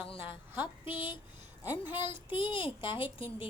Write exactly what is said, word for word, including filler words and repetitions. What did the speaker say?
Na happy and healthy kahit hindi.